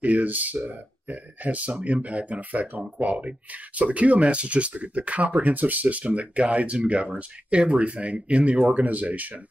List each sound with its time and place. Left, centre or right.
0.0 s speech: right